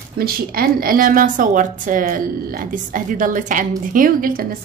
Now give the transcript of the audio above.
من SHEIN. أنا ما صورت، هذه ضلت عندي وقلت أنا.